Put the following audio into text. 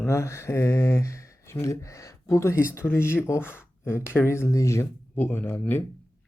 Şimdi burada histology of caries lesion, bu önemli.